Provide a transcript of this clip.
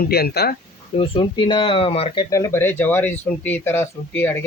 ಶುಂಠಿ ಅಂತ. ನೀವು ಶುಂಠಿನ ಮಾರ್ಕೆಟ್ನಲ್ಲಿ ಬರೀ ಜವಾರಿ ಶುಂಠಿ, ಈ ಥರ ಶುಂಠಿ ಅಡುಗೆ.